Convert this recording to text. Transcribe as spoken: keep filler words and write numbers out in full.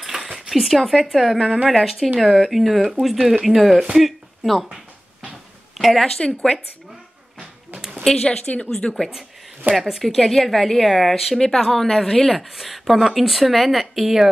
Puisqu'en fait, euh, ma maman, elle a acheté une, une housse de... Une, U, non. Elle a acheté une couette. Et j'ai acheté une housse de couette. Voilà, parce que Kali, elle va aller euh, chez mes parents en avril pendant une semaine. Et... Euh,